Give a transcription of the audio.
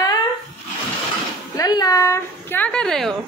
लल्ला क्या कर रहे हो?